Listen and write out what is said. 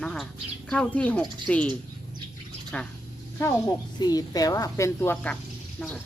นะคะ เข้าที่64ค่ะ เข้า64แต่ว่าเป็นตัวกลับนะคะ